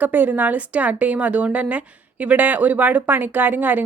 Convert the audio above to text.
പെരുന്നാൾ സ്റ്റാർട്ട് ചെയ്യും. അതുകൊണ്ട് തന്നെ ഇവിടെ ഒരുപാട് പണിക്കാരും കാര്യങ്ങളും.